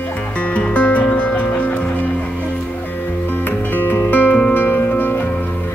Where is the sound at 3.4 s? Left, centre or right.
Left.